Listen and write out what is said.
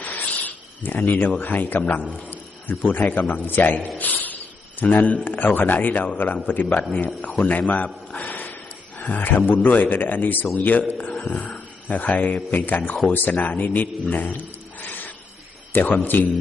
อันนี้เรียกว่าให้กำลัง มันพูดให้กำลังใจ ดังนั้นเอาขณะที่เรากำลังปฏิบัติเนี่ยคนไหนมา ทำบุญด้วยก็ได้อานิสงส์เยอะ ใครเป็นการโฆษณานิดๆนะ แต่ความจริง